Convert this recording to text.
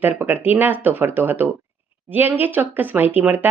ધરપકડથી નાસતો ફરતો હતો. જે અંગે ચોક્કસ માહિતી મળતા.